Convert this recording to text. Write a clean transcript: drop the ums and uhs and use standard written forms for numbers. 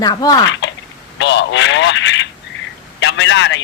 น่ะพ่อ บ่โอ้ จำเวลาได้